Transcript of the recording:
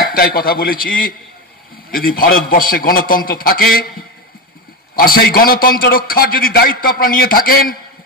একটাই কথা বলেছি, যদি ভারতবর্ষে গণতন্ত্র থাকে আর সেই গণতন্ত্র রক্ষার যদি দায়িত্ব আপনারা নিয়ে থাকেন,